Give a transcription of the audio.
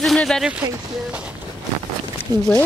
In a better place now. What?